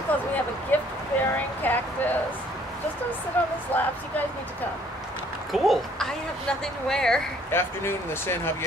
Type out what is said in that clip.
Because we have a gift-bearing cactus. Just don't sit on his laps. You guys need to come. Cool. I have nothing to wear. Afternoon in the San Javier.